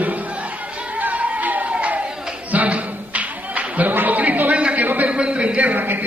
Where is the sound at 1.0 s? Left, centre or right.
Right.